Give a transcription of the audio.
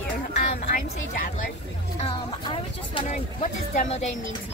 I'm Sage Adler. I was just wondering, what does Demo Day mean to